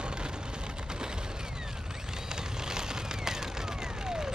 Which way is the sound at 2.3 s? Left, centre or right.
Right.